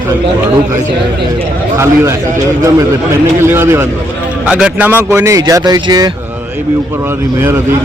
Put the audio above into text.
ભાડું ખાય છે કે ખાલી રાખે છે, એ ગમે તે, પણ એમને કંઈ લેવા દેવા નથી. આ ઘટનામાં કોઈને ઈજા થઈ છે? એ બી ઉપરવાળાની મહેર હતી.